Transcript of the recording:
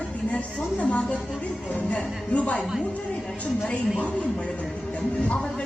சொந்தமாக தொழில் தொடங்க ரூபாய் 3.5 லட்சம் வரை மானியம் வழங்கும் திட்டம் அவர்கள்.